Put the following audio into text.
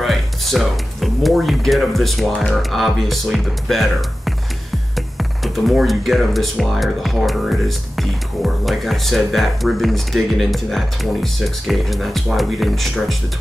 Right, so the more you get of this wire, obviously the better. But the more you get of this wire, the harder it is to decore. Like I said, that ribbon's digging into that 26 gauge, and that's why we didn't stretch the